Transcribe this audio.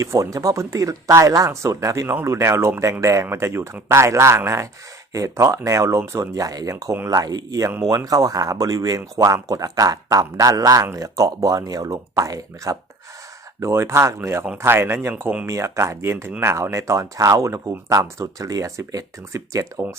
ฝนเฉพาะพื้นที่ใต้ล่างสุดนะพี่น้องดูแนวลมแดงๆ มันจะอยู่ทางใต้ล่างนะเหตุเพราะแนวลมส่วนใหญ่ยังคงไหลเอียงม้วนเข้าหาบริเวณความกดอากาศต่ำด้านล่างเหนือเกาะบอร์เนียวลงไปนะครับ โดยภาคเหนือของไทยนั้นยังคงมีอากาศเย็นถึงหนาวในตอนเช้าอุณหภูมิต่ำสุดเฉลี่ย 11-17 อง